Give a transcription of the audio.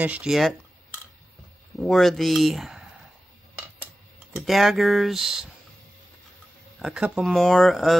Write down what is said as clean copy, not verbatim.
Finished yet were the daggers, a couple more of